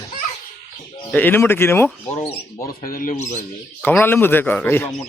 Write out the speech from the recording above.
এই লেবুটা কি লেবু? বড় বড় সাইজের লেবু যায়। কমলা লেবু দেখ।